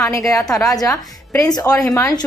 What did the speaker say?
थाने गया था राजा। प्रिंस और हिमांशु।